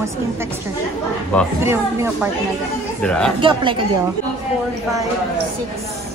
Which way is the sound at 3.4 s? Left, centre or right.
Centre.